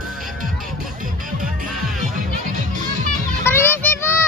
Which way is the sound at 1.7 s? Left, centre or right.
Centre.